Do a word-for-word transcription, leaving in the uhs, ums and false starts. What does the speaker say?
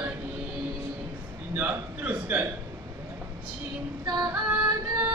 Linda, teruskan. Cinta.